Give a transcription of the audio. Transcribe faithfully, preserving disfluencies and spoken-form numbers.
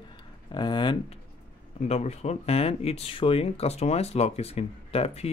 and double hold, and it's showing customize lock screen. Tap here.